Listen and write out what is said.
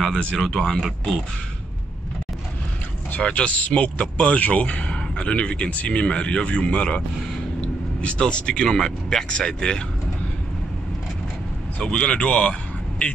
Another 0 to 100 pull. So I just smoked the Peugeot. I don't know if you can see me in my rear view mirror. He's still sticking on my backside there. So we're gonna do a